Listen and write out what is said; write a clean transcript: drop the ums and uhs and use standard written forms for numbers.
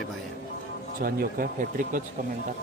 Johan Yoga, hat-trick, coach, komentar.